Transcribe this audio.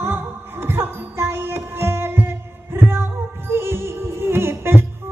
ทำใจเย็นๆเพราะพี่เป็น